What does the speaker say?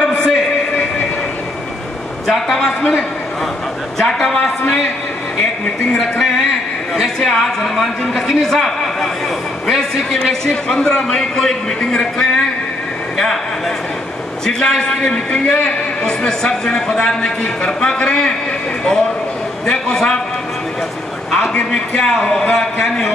तरफ से जाटावास में एक मीटिंग रख रहे हैं। जैसे आज हनुमान जी ने रखी नहीं साहब, वैसी की वैसी 15 मई को एक मीटिंग रख रहे हैं। क्या जिला स्तरीय मीटिंग है, उसमें सब जने पधारने की कृपा करें। और देखो साहब, आगे में क्या होगा क्या नहीं होगा।